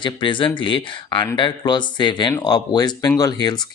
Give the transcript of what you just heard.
Presently under clause 7 of West Bengal Health.